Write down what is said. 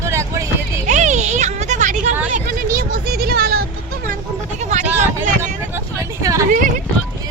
এই এই আমাদের বাড়িঘরগুলো এখানে নিয়ে বসিয়ে দিলে ভালো হতো তো, মানকুণ্ডু থেকে বাড়িঘরগুলো এনে। তুলে নিয়ে আয়।